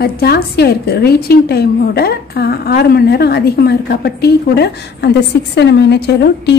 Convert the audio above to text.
ஜாஸ்தியாக இருக்குது. ரீச்சிங் டைமோட 6 மணி நேரம் அதிகமாக இருக்குது. அப்போ டி கூட அந்த 6 நம்ம என்ன செய்கிறோம்? டி.